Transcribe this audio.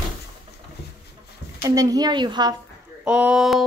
And then here you have all